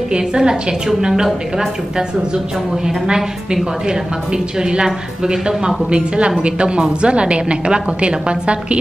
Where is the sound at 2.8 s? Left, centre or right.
Centre.